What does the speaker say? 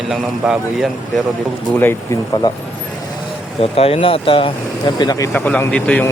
Lang ng baboy yan, pero dito gulay din pala. So tayo na at yan, pinakita ko lang dito yung